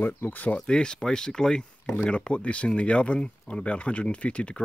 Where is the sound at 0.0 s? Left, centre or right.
Left.